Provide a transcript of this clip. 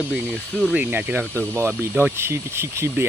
ဘ့ၣ်န့ၣ် သုးရ့ၣ်န့ၣ် အစှၤကတၢၢ်ကဘၣ်အဘ့ၣ်ဒီဆံ 12 ဘ့ၣ်.